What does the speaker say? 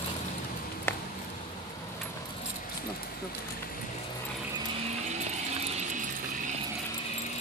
No, no.